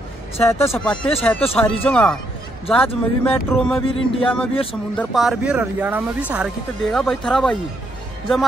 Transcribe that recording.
सह तो सपाटे, सह तो सारी जगह, जहाज में भी, मेट्रो में भी, इंडिया में भी, और समुंदर पार भी, और हरियाणा में भी, सारे की तो देगा भाई थारा भाई। जब।